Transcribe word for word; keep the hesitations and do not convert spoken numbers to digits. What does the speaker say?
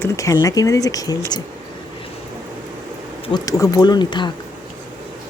নতুন খেলনা কিনে দিয়েছে, খেলছে। ও ওকে বলোনি, থাক।